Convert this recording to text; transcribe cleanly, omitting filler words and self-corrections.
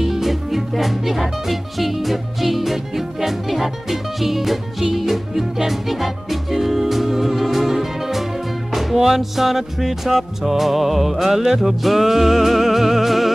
If you can be happy, cheer, cheer, you can be happy, cheer, cheer, you can be happy too. Once on a treetop tall, a little bird.